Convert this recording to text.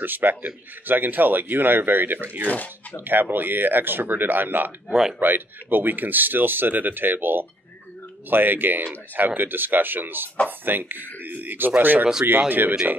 Perspective. Because I can tell, like, you and I are very different. You're capital E extroverted, I'm not. Right. Right? But we can still sit at a table, play a game, have good discussions, think, express our creativity.